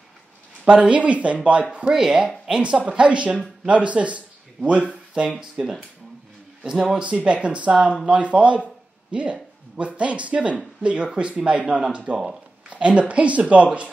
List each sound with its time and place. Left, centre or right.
0.7 s speech: right
2.0 s speech: centre
2.6 s speech: right
5.4 s speech: centre
7.1 s speech: centre
7.4 s speech: right